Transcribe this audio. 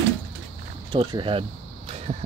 Tilt your head.